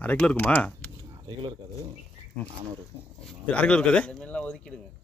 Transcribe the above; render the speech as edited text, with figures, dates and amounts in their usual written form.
அரை கிலோ இருக்குமா? அரை கிலோ இருக்காது, 400 இருக்கும். அரை கிலோ இருக்காது. இந்த மீன்லாம் ஒதுக்கிடுங்க.